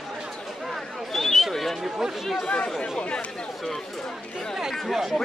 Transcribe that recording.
Все, я не буду никуда трогать.